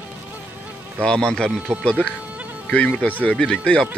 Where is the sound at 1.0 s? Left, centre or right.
Centre.